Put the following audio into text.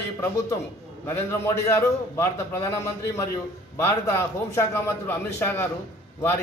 ఈ ప్రభుత్వం నరేంద్ర మోడీ గారు, భారత ప్రధానమంత్రి మరియు భారత హోంశాఖ మంత్రులు అమిత్ షా గారు వారి.